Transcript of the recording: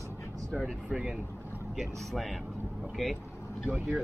Started friggin' getting slammed, okay? You'll hear.